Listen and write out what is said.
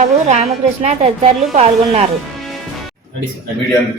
రామకృష్ణ తదితరులు పాల్గొన్నారు. మీడియా.